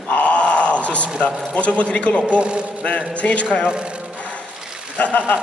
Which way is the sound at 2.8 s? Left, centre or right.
Left.